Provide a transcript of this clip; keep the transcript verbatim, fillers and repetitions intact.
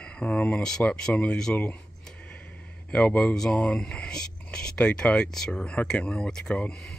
Or I'm gonna slap some of these little elbows on, stay tights, or I can't remember what they're called.